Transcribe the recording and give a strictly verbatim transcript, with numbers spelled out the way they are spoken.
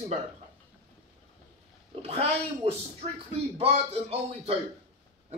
By Reb Chaim. Reb Chaim was strictly but and only Torah. And